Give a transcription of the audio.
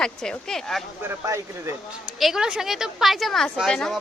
থাকছে। ওকে, একবারে পাইকারি রেট। এগুলোর সঙ্গে তো পায়জামা আছে, তাই না?